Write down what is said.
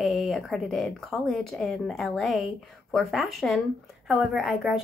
accredited college in LA for fashion. However, I graduated.